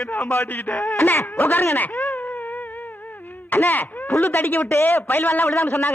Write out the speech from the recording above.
நான் மாட்டிக்கிட்டேன். அண்ணே உட்காருங்க அண்ணே. அண்ணே புல்லு தடிக்க விட்டு பயில்வான்லாம் விழுதான்னு சொன்னாங்க.